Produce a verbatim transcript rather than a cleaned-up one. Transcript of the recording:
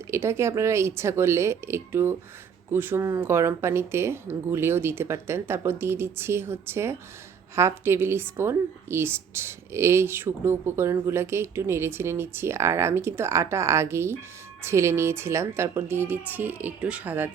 এটাকে আপনারা ইচ্ছা করলে একটু কুসুম গরম পানিতে গুলেও দিতে পারতেন। তারপর দিয়ে দিচ্ছি হচ্ছে half table spoon east. এই শুকনো উপকরণগুলোকে একটু নেড়ে চেড়ে নিচ্ছি। আর আমি কিন্তু আটা আগেই ছেলে নিয়েছিলাম। তারপর দিয়ে দিচ্ছি একটু সাদা।